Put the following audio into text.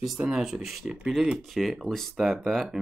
Bizdə nə cür işləyir? Bilirik ki, listlərdə.